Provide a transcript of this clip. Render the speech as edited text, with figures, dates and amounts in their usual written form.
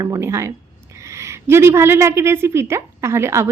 মনে হয়। যদি ভালো লাগে রেসিপিটা তাহলে।